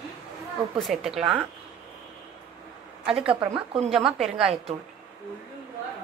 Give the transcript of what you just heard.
உப்பு சேர்த்துக்கலாம். அதுக்கப்புறமா கொஞ்சமாக பெருங்காயத்தூள்.